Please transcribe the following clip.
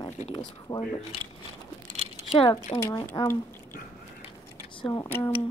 My videos before, but shut up. Anyway,